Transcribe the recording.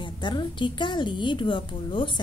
dikali 20